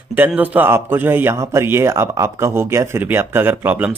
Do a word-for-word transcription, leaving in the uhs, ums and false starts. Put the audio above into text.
Then दोस्तों आपको जो है यहाँ पर ये अब आपका हो गया, फिर भी आपका अगर प्रॉब्लम।